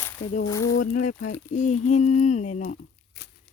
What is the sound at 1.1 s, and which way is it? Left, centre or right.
Speech, left.